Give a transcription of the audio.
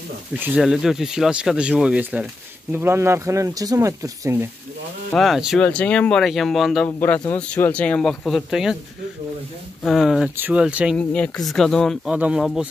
350-400 kilo chiqadi живой вес lari. Endi bularning narxini necha so'm aytib turibsiz endi? Ha, chuvalchang ham bor ekan bu anda, bu bratimiz chuvalchang ham boqib o'tiribdi ekan. Chuvalchangga qiziqadigan odamlar bo'lsa.